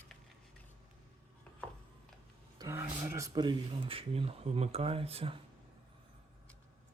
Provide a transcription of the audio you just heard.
Так, зараз перевіримо, чи він вмикається.